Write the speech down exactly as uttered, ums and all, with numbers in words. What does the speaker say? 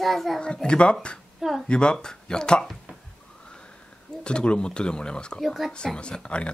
Give up? Give up? やった。ちょっとこれ持っててもらえますか？よかった。すいません。ありがとう。